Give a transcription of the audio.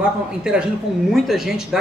lá interagindo com muita gente da